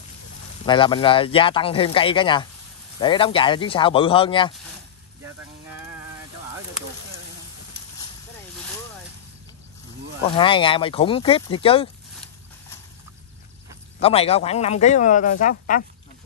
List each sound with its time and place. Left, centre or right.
0.7 s speech: centre
10.3 s speech: centre
13.9 s speech: centre